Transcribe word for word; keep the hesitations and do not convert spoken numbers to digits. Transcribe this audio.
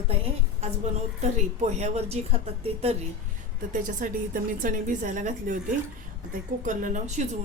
आता हे आज बनवू तर्री, पोह्यावर जी खातात ते तर्री. तर त्याच्यासाठी इथं मी चणे भिजायला घातले होते. आता हे कुकरला लावून शिजवून.